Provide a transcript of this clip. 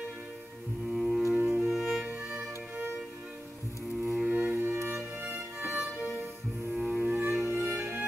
(no speech)